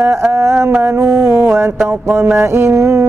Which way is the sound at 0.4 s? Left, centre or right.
Right.